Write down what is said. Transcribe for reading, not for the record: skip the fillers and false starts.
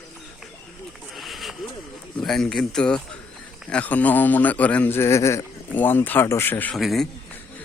Line কিন্তু এখনো মনে করেন যে 1/3ও শেষ হয়নি।